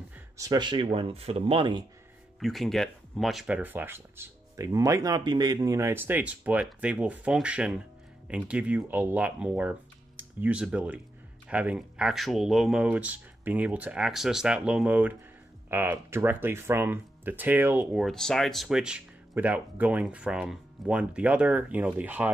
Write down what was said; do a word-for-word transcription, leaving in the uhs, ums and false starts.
Especially when for the money, you can get much better flashlights. They might not be made in the United States, but they will function and give you a lot more usability. Having actual low modes, being able to access that low mode, uh, directly from the tail or the side switch without going from one to the other, you know, the high.